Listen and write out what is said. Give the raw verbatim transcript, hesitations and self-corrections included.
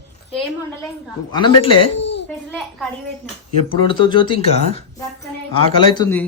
ఏం వండలే ఇంకా. అన్నం పెట్టలే? పెట్టలే, కడిగి పెట్టిన. ఎప్పుడు వండుతావు జ్యోతి? ఇంకా గట్లనే. ఆకలి అవుతుంది.